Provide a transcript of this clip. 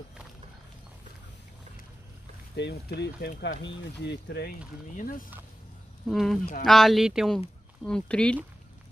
Tem um carrinho de trem de Minas. Ali tem um trilho.